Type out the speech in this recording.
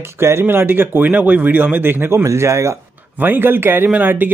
Carry Minati का कोई ना कोई वीडियो हमें देखने को मिल जाएगा। वहीं कल कैरी मिनाटी के।